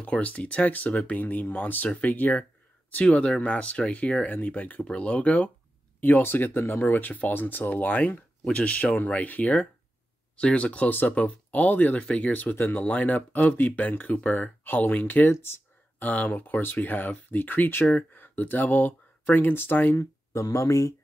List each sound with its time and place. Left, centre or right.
0.0 s speech: left
5.9 s speech: left
6.8 s speech: left
10.9 s speech: left
20.0 s speech: left